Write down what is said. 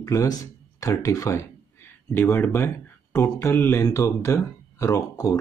Plus 35 divided by total length of the rock core.